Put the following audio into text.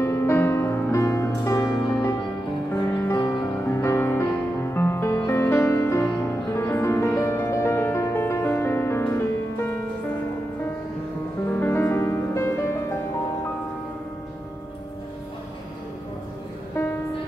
(no speech)